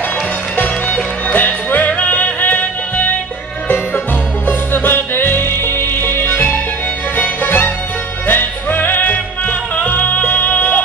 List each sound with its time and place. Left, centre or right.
0.6 s music: left